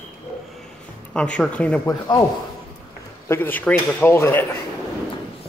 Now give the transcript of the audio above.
I'm sure cleanup would. Oh, look at the screens with holes in it.